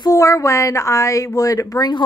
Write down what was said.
Before, when I would bring home